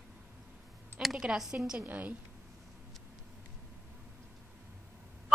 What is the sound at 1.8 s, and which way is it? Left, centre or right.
Speech, right.